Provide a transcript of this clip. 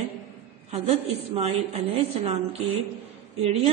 हज़रत इस्माइल अलैहिस्सलाम के एड़ियाँ।